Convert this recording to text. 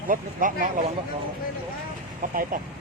รถน้องระวังรถระวังรถ เขาไปป่ะ